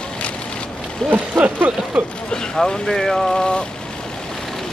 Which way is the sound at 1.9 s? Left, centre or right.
Right.